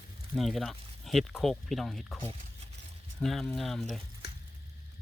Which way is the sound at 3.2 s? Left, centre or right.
Centre.